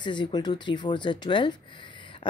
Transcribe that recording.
Is equal to 3 4 12।